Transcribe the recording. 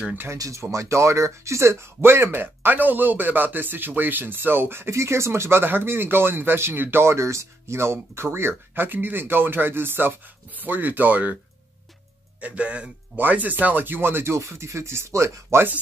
Your intentions with my daughter. She said, wait a minute, I know a little bit about this situation, so if you care so much about that, how come you didn't go and invest in your daughter's, you know, career? How come you didn't go and try to do stuff for your daughter? And then, why does it sound like you want to do a 50-50 split? Why does it